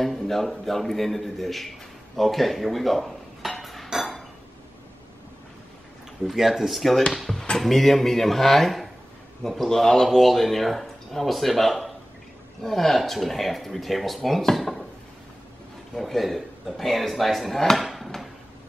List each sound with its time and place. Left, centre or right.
0.0 s speech: centre
2.1 s dishes: centre
6.2 s speech: centre
7.5 s a man's voice: centre
14.4 s dishes: centre
15.9 s speech: centre
17.7 s dishes: centre